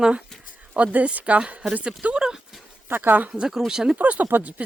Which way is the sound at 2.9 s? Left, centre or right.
Right.